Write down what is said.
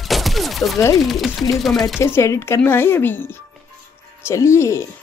तो गाइस इस वीडियो को मैं अच्छे से एडिट करना है अभी। चलिए।